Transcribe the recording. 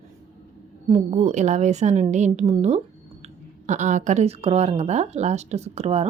ముగ్గు ఇలా వేసానండి ఇంటి ముందు. ఆఖరి శుక్రవారం కదా, లాస్ట్ శుక్రవారం.